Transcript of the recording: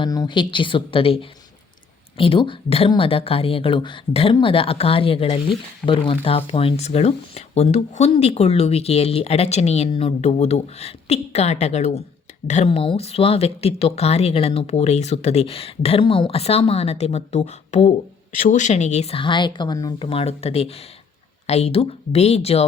ಹೆಚ್ಚಿಸುತ್ತದೆ. ಇದು ಧರ್ಮದ ಕಾರ್ಯಗಳು. ಧರ್ಮದ ಅಕಾರ್ಯಗಳಲ್ಲಿ ಬರುವಂತಹ ಪಾಯಿಂಟ್ಸ್ಗಳು: ಒಂದು, ಹೊಂದಿಕೊಳ್ಳುವಿಕೆಯಲ್ಲಿ ಅಡಚಣೆಯನ್ನೊಡ್ಡುವುದು, ತಿಕ್ಕಾಟಗಳು. ಧರ್ಮವು ಸ್ವವ್ಯಕ್ತಿತ್ವ ಕಾರ್ಯಗಳನ್ನು ಪೂರೈಸುತ್ತದೆ. ಧರ್ಮವು ಅಸಮಾನತೆ ಮತ್ತು ಶೋಷಣೆಗೆ ಸಹಾಯಕವನ್ನುಂಟು ಮಾಡುತ್ತದೆ. 5.